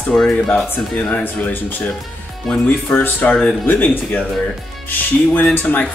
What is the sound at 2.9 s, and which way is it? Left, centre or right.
Speech, left.